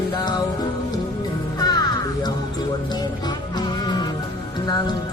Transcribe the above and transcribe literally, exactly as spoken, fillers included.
ดาวรุ่ง เตรียมจวนแม่ผักบุ้ง นั่ง